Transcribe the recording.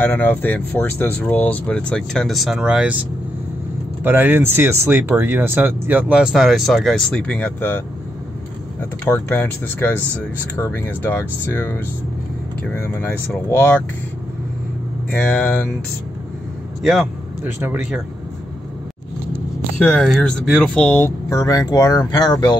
I don't know if they enforce those rules, but it's like 10 to sunrise. But I didn't see a sleeper. You know, so last night I saw a guy sleeping at the park bench. This guy's curbing his dogs too. He's giving them a nice little walk. And yeah, there's nobody here. Okay, here's the beautiful Burbank Water and Power Bill.